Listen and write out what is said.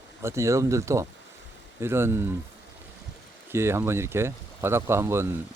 하여튼 여러분들도 이런 기회에 한번 이렇게 바닷가 한번.